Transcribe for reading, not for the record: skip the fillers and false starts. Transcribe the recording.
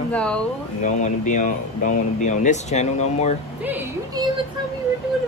No. You don't want to be on this channel no more. Hey, you didn't even tell me you were doing a